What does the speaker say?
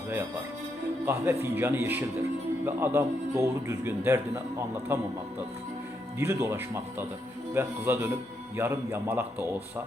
Yapar. Kahve fincanı yeşildir ve adam doğru düzgün derdini anlatamamaktadır. Dili dolaşmaktadır ve kıza dönüp yarım yamalak da olsa.